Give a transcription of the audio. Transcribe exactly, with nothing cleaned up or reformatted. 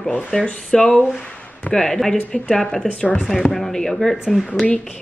They're so good. I just picked up at the store because I ran out of yogurt, some Greek